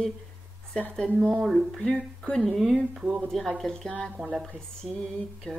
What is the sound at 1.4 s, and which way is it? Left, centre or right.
Speech, centre.